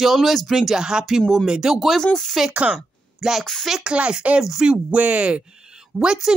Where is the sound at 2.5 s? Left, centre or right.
Right.